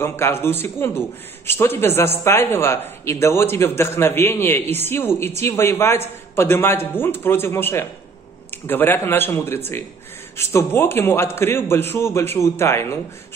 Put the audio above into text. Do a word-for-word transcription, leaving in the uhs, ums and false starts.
Каждую секунду? Что тебя заставило и дало тебе вдохновение и силу идти воевать, поднимать бунт против Моше? Говорят наши мудрецы, что Бог ему открыл большую-большую тайну.